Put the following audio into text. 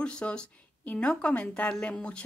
Y no comentarle muchas.